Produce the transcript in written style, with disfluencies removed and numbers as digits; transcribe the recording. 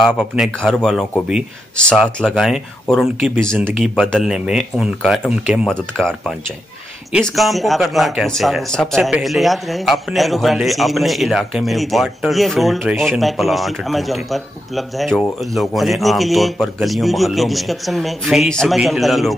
आप अपने घर वालों को भी साथ लगाएं और उनकी भी ज़िंदगी बदलने में उनके मददगार बन जाएं। इस काम को करना कैसे है? सबसे पहले अपने मोहल्ले, अपने इलाके में water filtration plant ढूंढें, पर उपलब्ध है। जो लोगों ने आमतौर पर गलियों मोहल्लों में फी सबीलिल्लाह।